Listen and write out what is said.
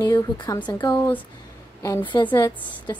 New who comes and goes and visits.